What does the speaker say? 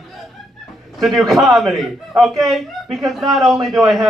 to do comedy, okay? Because not only do I have